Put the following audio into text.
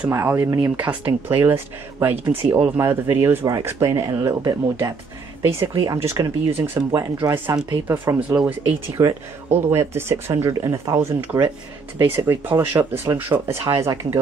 To my aluminium casting playlist, where you can see all of my other videos where I explain it in a little bit more depth. Basically, I'm just going to be using some wet and dry sandpaper from as low as 80 grit all the way up to 600 and 1000 grit to basically polish up the slingshot as high as I can go.